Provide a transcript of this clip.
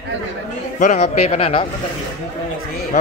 บ่ต้องเอาเป๊ะปานนั้นดอก